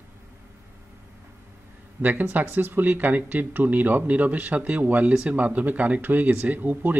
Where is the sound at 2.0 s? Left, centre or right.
Right.